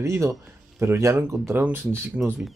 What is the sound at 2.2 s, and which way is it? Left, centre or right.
Speech, centre.